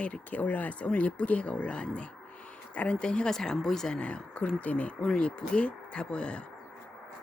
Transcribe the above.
이렇게 올라왔어요. 오늘 예쁘게 해가 올라왔네. 다른 때는 해가 잘 안 보이잖아요. 구름 때문에. 오늘 예쁘게 다 보여요.